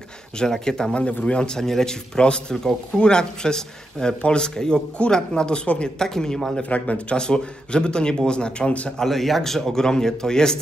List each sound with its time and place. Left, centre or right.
0.4 s a man's voice: centre
1.2 s a man's voice: left
2.1 s a man's voice: left
6.7 s speech: left
7.2 s speech: left
8.9 s a man's voice: centre